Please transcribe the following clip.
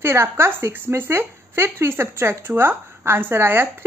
फिर आपका 6 में से फिर 3 सब्ट्रैक्ट हुआ, आंसर आया 3।